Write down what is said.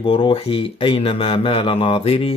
روحي أينما مال ناظري.